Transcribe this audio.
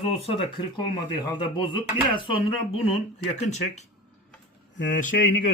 Olsa da kırık olmadığı halde bozuk. Biraz sonra bunun yakın çek şeyini.